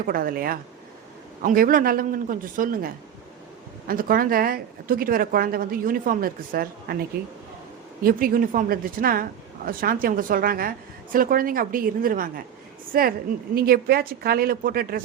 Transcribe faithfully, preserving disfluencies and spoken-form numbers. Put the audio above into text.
கூடாது இல்லையா? அவங்க எவ்வளோ நல்லவங்கன்னு கொஞ்சம் சொல்லுங்கள். அந்த குழந்தை தூக்கிட்டு வர குழந்தை வந்து யூனிஃபார்மில் இருக்குது சார். அன்னைக்கு எப்படி யூனிஃபார்மில் இருந்துச்சுன்னா, சாந்தி அவங்க சொல்கிறாங்க, சில குழந்தைங்க அப்படியே இருந்துருவாங்க சார். நீங்கள் எப்பயாச்சும் காலையில் போட்ட ட்ரெஸ்.